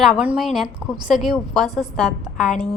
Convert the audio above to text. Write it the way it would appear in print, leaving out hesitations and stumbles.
श्रावण महिन्यात खूप सगळे उपवास असतात आणि.